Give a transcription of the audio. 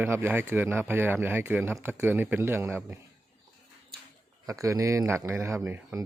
นะครับอย่าให้เกินนะครับ พยายามอย่าให้เกินครับ ถ้าเกินนี่เป็นเรื่องนะครับนี่ ถ้าเกินนี่หนักเลยนะครับนี่มัน